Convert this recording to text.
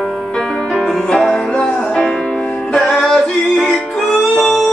My love, デジ。